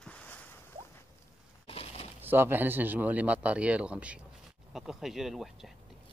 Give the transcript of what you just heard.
صافي حنا تنجمعوا les matériels وغنمشيو. هكا خاي جلال واحد التحدي.